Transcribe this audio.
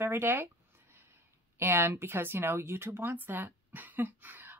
every day. And because, you know, YouTube wants that.